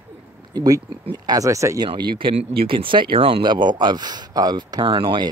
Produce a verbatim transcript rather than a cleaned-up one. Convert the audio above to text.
We, as I said, you know, you can you can set your own level of, of paranoia.